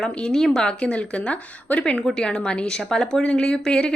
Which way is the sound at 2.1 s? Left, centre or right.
Centre.